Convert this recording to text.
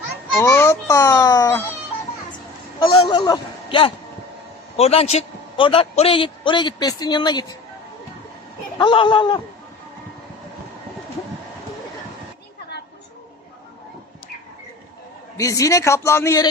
Hoppa. Allah Allah Allah. Gel. Oradan çık. Oradan oraya git. Oraya git. Bestin yanına git. Allah Allah Allah. Biz yine kaplanlı yere